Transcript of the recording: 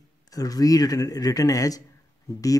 rewritten as d.